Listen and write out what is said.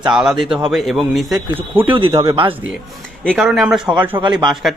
চালা দিতে হবে এবং নিচে কিছু খুঁটিও দিতে হবে বাঁশ দিয়ে। এই কারণে আমরা সকাল সকালই বাঁশ কাটতে।